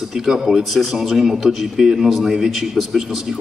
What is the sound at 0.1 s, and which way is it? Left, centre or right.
Speech, centre.